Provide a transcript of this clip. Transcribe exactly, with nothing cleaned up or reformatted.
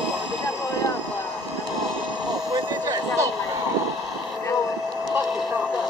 哦，规这才会爽啊！